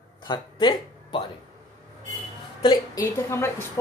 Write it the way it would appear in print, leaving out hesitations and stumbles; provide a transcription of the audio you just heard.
থাকতে পারে। তাহলে এইটাকে আমরা।